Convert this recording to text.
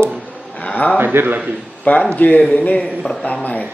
Nah, banjir lagi. Banjir ini pertama.